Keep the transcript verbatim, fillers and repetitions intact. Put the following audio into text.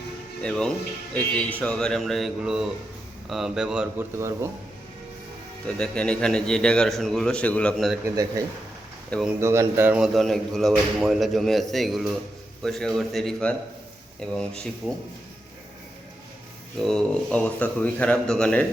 এবং এসি সহকারে আমরা এগুলো ব্যবহার করতে পারবো। তো দেখেন এখানে যে ডেকোরেশনগুলো সেগুলো আপনাদেরকে দেখাই। এবং দোকানটার মধ্যে অনেক ধুলাবালি ময়লা জমে আছে, এগুলো পরিষ্কার করতে রিফাত এবং শিপু। তো অবস্থা খুবই খারাপ দোকানের।